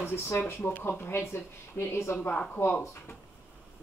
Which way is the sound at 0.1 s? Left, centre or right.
Left.